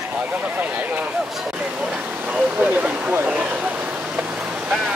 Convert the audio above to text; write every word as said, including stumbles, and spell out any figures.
ปล่อยก็ค่อยๆไหลมา